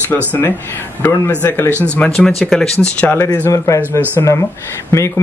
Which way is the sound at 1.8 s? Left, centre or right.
Centre.